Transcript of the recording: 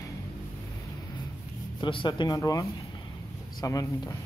Terus settingan ruangan sampean minta.